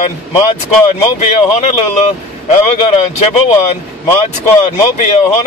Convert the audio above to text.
Mod Squad, Mobile, Honolulu. Have a good one. 111, Mod Squad, Mobile, Honolulu.